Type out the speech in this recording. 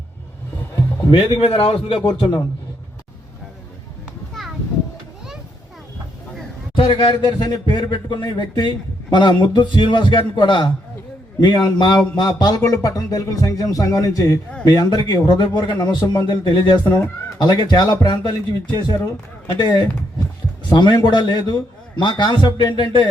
వేదిక మీద రావాల్సిందిగా కోరుచున్నాం. ప్రచార కార్యదర్శి అని పేరు పెట్టుకున్న ఈ వ్యక్తి మన ముద్దు శ్రీనివాస్ గారిని కూడా మా పాలకొల్లు పట్టణ తెలుగు సంక్షేమ సంఘం నుంచి మీ అందరికీ హృదయపూర్వక నమస్సుమాంజలు తెలియజేస్తున్నాం. అలాగే చాలా ప్రాంతాల నుంచి విచ్చేశారు, అంటే సమయం కూడా లేదు. మా కాన్సెప్ట్ ఏంటంటే.